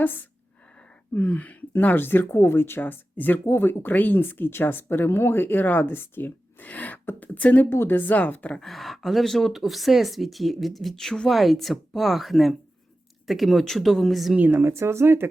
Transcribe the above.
Наш зірковий час, зірковий український час перемоги і радості. От це не буде завтра, але вже от у всесвіті відчувається, пахне такими от чудовими змінами. Це, от знаєте,